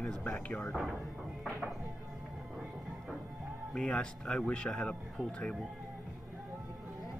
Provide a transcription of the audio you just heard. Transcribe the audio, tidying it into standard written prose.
In his backyard. Me, I wish I had a pool table.